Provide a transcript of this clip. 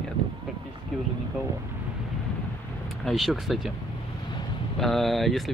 Нету практически уже никого. А еще, кстати, если